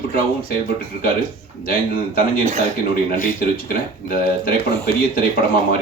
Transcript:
டிஸ்ட்ரிபியூட்டராகவும் செயல்பட்டு இருக்காரு. தனஞ்சயன் சாருக்கு என்னுடைய நன்றியை தெரிவிச்சுக்கிறேன். இந்த திரைப்படம் பெரிய திரைப்படமாக மாறி.